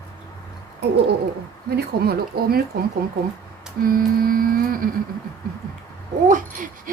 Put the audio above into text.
โอ้โอ้โอ้โอ้ไม่ได้ขมเหรอลูกโอ้ไม่ได้ขมขมขม อืมอืมอืมอืมอืมโอ้ย